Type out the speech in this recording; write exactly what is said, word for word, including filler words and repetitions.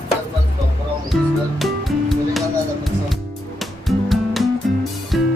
Sarpanch Bapurao Mungeshkar, Suryakanta.